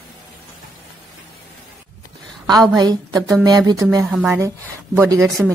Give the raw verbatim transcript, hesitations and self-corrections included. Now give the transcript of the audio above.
आओ भाई, तब तो मैं अभी तुम्हें हमारे बॉडीगार्ड से मिल।